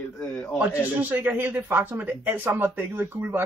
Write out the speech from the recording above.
Og de synes ikke, at hele det faktum, at det alt sammen var dækket af guld, var.